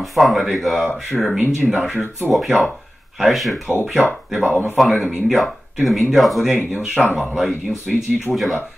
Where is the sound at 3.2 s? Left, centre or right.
Centre.